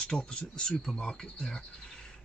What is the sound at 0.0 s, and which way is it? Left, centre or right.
Speech, left.